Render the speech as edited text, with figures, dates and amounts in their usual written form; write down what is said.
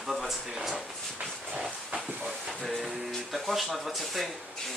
До 20%. От. Також на 20